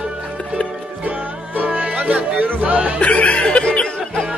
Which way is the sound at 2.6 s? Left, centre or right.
Right.